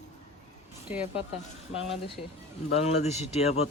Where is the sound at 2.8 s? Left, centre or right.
Centre.